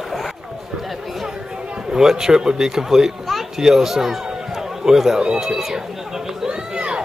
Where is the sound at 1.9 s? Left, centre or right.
Centre.